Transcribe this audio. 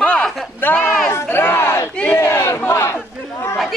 Да здраперма!